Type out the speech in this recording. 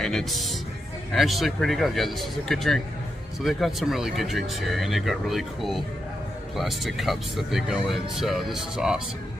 And it's actually pretty good. Yeah, this is a good drink. So they've got some really good drinks here, and they've got really cool plastic cups that they go in. So this is awesome.